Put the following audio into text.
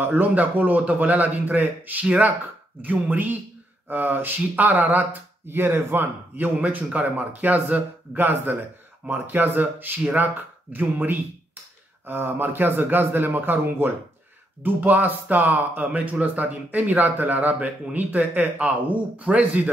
Luăm de acolo tăvăleala dintre Shirak Gyumri și Ararat Yerevan. E un meci în care marchează gazdele. Marchează Shirak Gyumri. Marchează gazdele măcar un gol. După asta, meciul ăsta din Emiratele Arabe Unite, EAU, President.